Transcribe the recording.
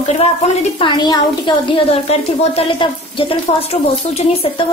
କରିବା। ଆପଣ ଯଦି ପାଣି ଆଉ ଟିକେ ଅଧିକ ଦରକାର ଥିବ, ତାହେଲେ ତା ଯେତେବେଳେ ଫାର୍ଷ୍ଟରୁ ବସଉଛନ୍ତି ସେତେବେଳେ।